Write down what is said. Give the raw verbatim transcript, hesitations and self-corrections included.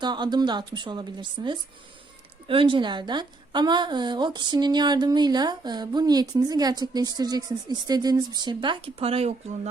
Adım da atmış olabilirsiniz öncelerden. Ama e, o kişinin yardımıyla e, bu niyetinizi gerçekleştireceksiniz. İstediğiniz bir şey, belki para yokluğundan.